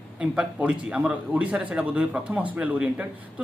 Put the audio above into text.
Impact ପଡ଼ିଛି। ଆମର ଓଡ଼ିଶାରେ ସେଇଟା ବୋଧହୁଏ ପ୍ରଥମ ହସ୍ପିଟାଲ ଓରିଏଣ୍ଟେଡ୍। ତ।